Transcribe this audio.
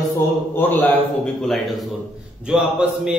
soul और lyophobic colloidal soul जो आपस में